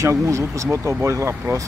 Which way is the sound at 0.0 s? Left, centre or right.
Right.